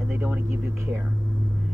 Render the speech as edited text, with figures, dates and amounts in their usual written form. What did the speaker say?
And they don't want to give you care.